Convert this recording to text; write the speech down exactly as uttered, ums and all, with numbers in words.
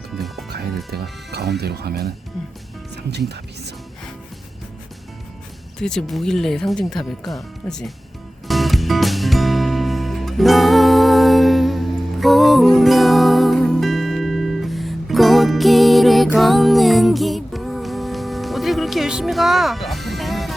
근데 꼭 가야 될 때가 가운데로 가면은 상징탑이 있어. 도대체 뭐길래 상징탑일까? 그지? 널 보면 꽃길을 걷는 기분. 어딜 그렇게 열심히 가?